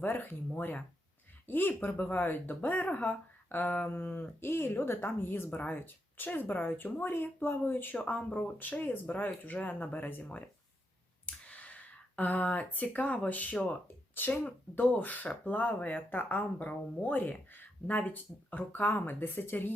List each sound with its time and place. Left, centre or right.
0.0 s speech: left
7.9 s speech: left
10.2 s speech: centre; by 19.7 s left